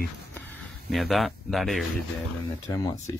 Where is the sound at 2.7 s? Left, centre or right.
Left.